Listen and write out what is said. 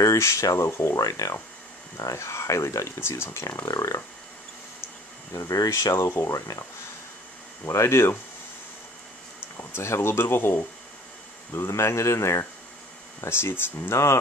Very shallow hole right now. I highly doubt you can see this on camera. There we are. I've got a very shallow hole right now. What I do, once I have a little bit of a hole, move the magnet in there. I see it's not